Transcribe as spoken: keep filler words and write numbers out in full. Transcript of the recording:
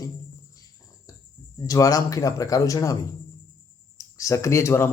જ્વાળામુખીના પ્રકારો જણાવી સક્રિય જ્વાળામુખી.